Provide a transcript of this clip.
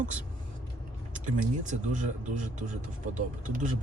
І мені це дуже дуже дуже до вподоби. Тут дуже